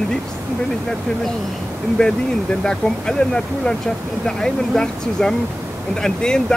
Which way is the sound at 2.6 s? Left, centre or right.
Centre.